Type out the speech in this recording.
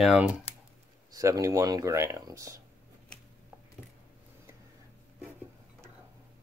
Down 71 grams.